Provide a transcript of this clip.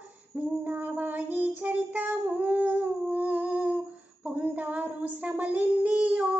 విన్నావా ఈ చరితము? పొందారు శ్రమలెన్నియో.